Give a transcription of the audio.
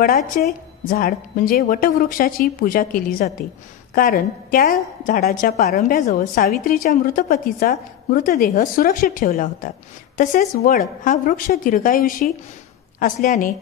वडाचे झाड म्हणजे वटवृक्षाची पूजा केली जाते, कारण त्या झाडाच्या पारंब्याजवळ सावित्रीच्या मृतपतीचा मृतदेह सुरक्षित ठेवला होता. तसेच वड हा वृक्ष दीर्घायुषी असल्याने.